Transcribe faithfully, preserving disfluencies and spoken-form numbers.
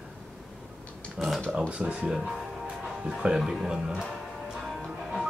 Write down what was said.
Uh, the ulcers here is quite a big one. Uh.